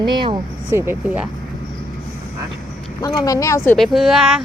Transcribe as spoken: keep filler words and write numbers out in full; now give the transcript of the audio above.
แนวสื่อไปเพื่อ มันบ่แม่นแนวสื่อไปเพื่อ